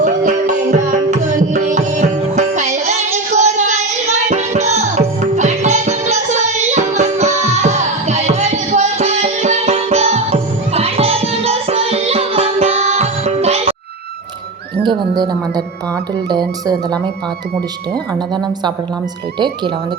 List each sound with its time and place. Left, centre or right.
0.0 s music: right
14.8 s music: centre
16.3 s speech: centre
18.1 s speech: centre